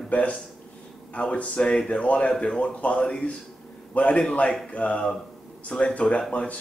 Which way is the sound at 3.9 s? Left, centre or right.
Left.